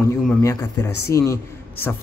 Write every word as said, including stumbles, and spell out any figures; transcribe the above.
Mwenye umri wa miaka thelathini.